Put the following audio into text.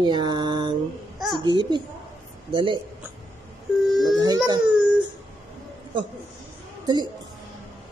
Yang. Sige, Yipi. Dali. Mag-hi ka. Oh, dali.